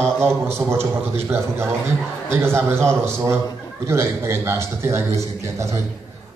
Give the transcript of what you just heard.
A Laokon szoborcsoportot is bele fogja vonni, de igazából ez arról szól, hogy öleljük meg egymást, de tényleg őszintén, tehát hogy.